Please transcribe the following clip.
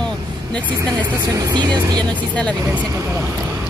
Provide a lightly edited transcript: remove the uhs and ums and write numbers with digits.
No existan estos femicidios, que ya no exista la violencia contra la mujer.